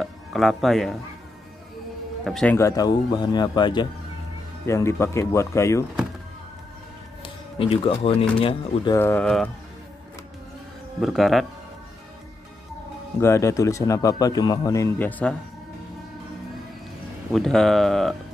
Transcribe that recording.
Kelapa ya, tapi saya nggak tahu bahannya apa aja yang dipakai buat kayu. Ini juga honingnya udah berkarat, nggak ada tulisan apa-apa, cuma honin biasa. Udah.